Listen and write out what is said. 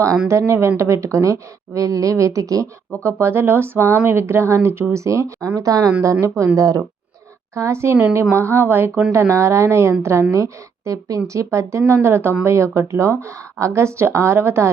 అందరినీ వెంటబెట్టుకుని వెళ్ళి వెతికి ఒక పొదలో స్వామి విగ్రహాన్ని చూసి అమితానందాన్ని పొందారు. కాశీ నుండి మహావైకుంఠ నారాయణ యంత్రాన్ని తెప్పించి 1891లో ఆగస్టు 6వ.